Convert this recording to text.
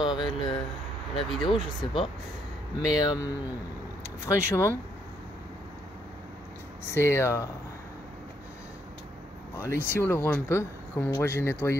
Avec la vidéo, je sais pas. Mais franchement, c'est ici on le voit un peu. Comme on voit, j'ai nettoyé.